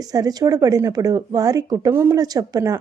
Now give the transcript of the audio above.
సరిచూడబడినప్పుడు వారి కుటుంబముల చొప్పున.